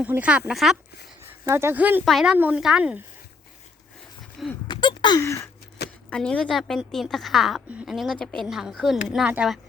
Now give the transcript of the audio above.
คนขับนะครับ เราจะขึ้นไปด้านบนกัน อันนี้ก็จะเป็นตีนตะขาบ อันนี้ก็จะเป็นทางขึ้น น่าจะ